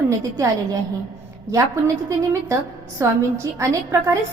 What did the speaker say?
पुण्यतिथी आलेली आहे. या पुण्यतिथीनिमित्त स्वामींची अनेक प्रकारे.